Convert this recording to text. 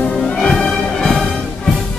(no speech)